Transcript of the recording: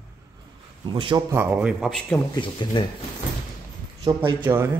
뭐 소파, 밥 시켜 먹기 좋겠네. 소파 있죠?